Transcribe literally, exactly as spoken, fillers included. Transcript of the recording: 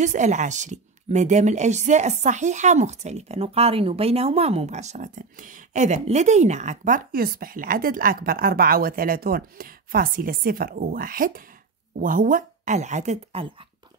الجزء العشري، ما دام الأجزاء الصحيحة مختلفة نقارن بينهما مباشرة. إذا لدينا أكبر، يصبح العدد الأكبر أربعة وثلاثون فاصلة صفر واحد وهو العدد الأكبر.